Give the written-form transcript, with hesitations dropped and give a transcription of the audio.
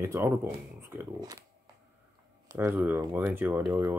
熱あると思うんですけど、とりあえず午前中は療養。